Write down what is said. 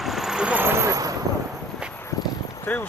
Три.